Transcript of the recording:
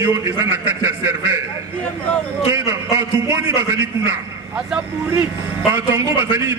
Eza na kati ya serveur, toyeba bato boni bazali kuna, bato yango bazali.